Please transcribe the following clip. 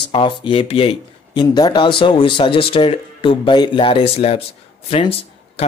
Of API. In that also we suggested to buy Laurus Labs. Friends,